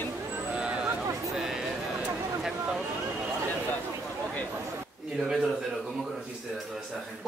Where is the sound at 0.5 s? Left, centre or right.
Centre.